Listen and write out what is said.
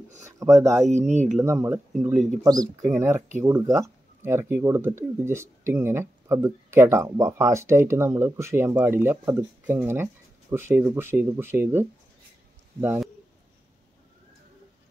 അപ്പോൾ ഇതാ ഈ നീഡിൽ നമ്മൾ ഇതിന്റെ ഉള്ളിലേക്ക് പതുക്കെ ഇങ്ങനെ ഇറക്കി കൊടുക്കുക. ഇറക്കി കൊടുത്തിട്ട് ഇത് ജസ്റ്റ് ഇങ്ങനെ പതുക്കെ കേട്ടോ, ഫാസ്റ്റായിട്ട് നമ്മൾ പുഷ് ചെയ്യാൻ പാടില്ല. പതുക്കെ ഇങ്ങനെ പുഷ് ചെയ്ത് പുഷ് ചെയ്ത് പുഷ് ചെയ്ത് ഇതാ.